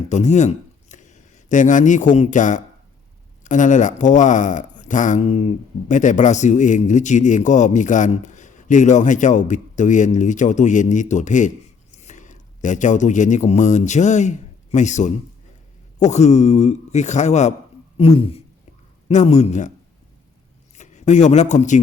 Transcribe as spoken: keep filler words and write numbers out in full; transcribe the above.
ต่อเนื่อง แต่งานนี้คงจะ อันนั้นแหละล่ะเพราะว่าทางแม้แต่บราซิลเองหรือจีนเองก็มีการเรียกร้องให้เจ้าบิดเวียนหรือเจ้าตู้เย็นนี้ตรวจเพศ แต่เจ้าตู้เย็นนี้ก็เมินเฉยไม่สน ก็คือคล้ายๆว่ามึน หน้ามึนอะ ไม่ยอมรับความจริง